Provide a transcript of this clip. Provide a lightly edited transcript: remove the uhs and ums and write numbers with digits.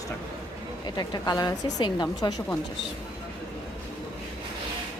টাকা। এটা একটা কালার আছে, সেম দাম 650।